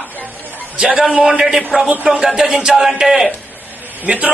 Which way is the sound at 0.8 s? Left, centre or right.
Centre.